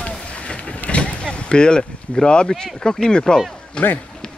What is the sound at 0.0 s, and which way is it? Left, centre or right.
Vehicle, left.